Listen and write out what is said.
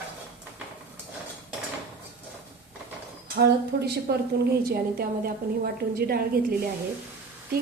हळद थोडीशी परतून घ्यायची आणि त्यामध्ये आपण ही वाटून जी डाळ घेतलेली आहे ती.